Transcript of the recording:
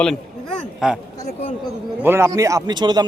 বলেন। হ্যাঁ বলেন, আপনি ছোট দাম।